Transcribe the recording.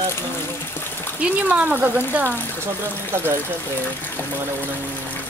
Lahat ng ano. Yun yung mga magaganda. Sa sobrang tagal, syempre, yung mga naunang.